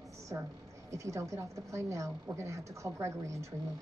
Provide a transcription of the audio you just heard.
Sir, if you don't get off the plane now, we're going to have to call Gregory in to remove.